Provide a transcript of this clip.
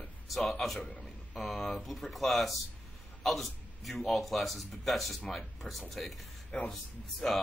So I'll show you what I mean. Blueprint class, I'll just do all classes, but that's just my personal take. And I'll just